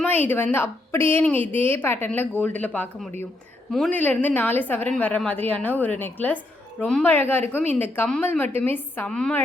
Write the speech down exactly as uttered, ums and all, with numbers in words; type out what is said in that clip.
இது வந்து அப்படியே நீங்கள் இதே பேட்டர்னில் கோல்டில் பார்க்க முடியும். மூணுலேருந்து நாலு சவரன் வர்ற மாதிரியான ஒரு நெக்லஸ், ரொம்ப அழகாக இருக்கும். இந்த கம்மல் மட்டுமே செம்ம.